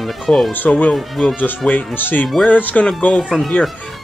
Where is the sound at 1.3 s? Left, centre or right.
Left.